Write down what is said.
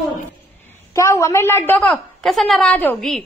क्या हुआ मेरे लड्डू को, कैसे नाराज होगी?